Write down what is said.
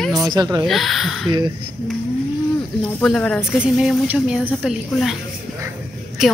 No, es al revés. Así es. No, pues la verdad es que sí me dio mucho miedo esa película. ¿Qué